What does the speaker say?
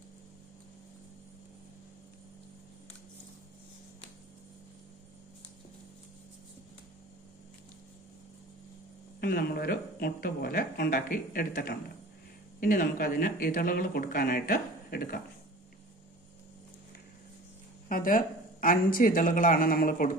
അങ്ങനെ നമ്മളൊരു മുട്ട് പോലെ ഉണ്ടാക്കി എടുത്തിട്ടുണ്ട്. ഇനി നമുക്കതിന് ഇതളുകൾ കൊടുക്കാനായിട്ട് എടുക്കാം. അത് 5 ഇതളുകളാണ് നമ്മൾ.